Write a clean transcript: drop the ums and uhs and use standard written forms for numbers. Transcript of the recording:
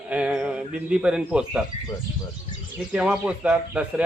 बिंदीपर्यंत पोचतात. बर बर हे केव्हा पोचतात? दसऱ्या.